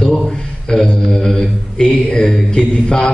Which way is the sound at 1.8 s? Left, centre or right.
Centre.